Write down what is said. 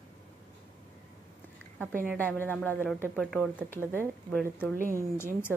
അപ്പോൾ ഇനി ടൈമിൽ നമ്മൾ അതിലോട്ട് ഇപ്പോൾ ഇട്ട് കൊടുത്തിട്ടുള്ളത് വെളുത്തുള്ളി, ഇഞ്ചിയും.